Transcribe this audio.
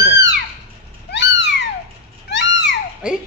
哎。